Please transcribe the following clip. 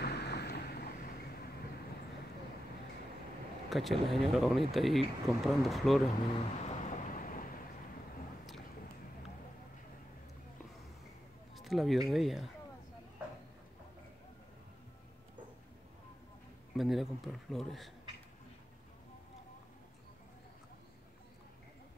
Cacha la señora bonita ahí comprando flores, miren. Esta es la vida de ella. Venir a comprar flores.